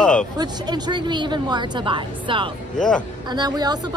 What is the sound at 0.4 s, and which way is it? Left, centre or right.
A woman's voice, centre.